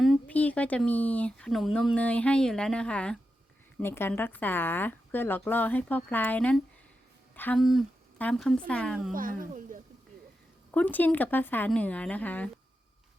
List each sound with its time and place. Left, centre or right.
0.0 s speech: centre
9.1 s speech: right
10.7 s speech: centre